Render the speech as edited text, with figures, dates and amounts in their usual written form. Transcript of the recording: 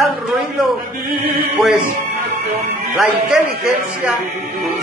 Ruido, pues la inteligencia.